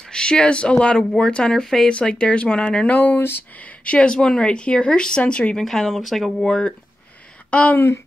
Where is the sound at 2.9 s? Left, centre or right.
Left.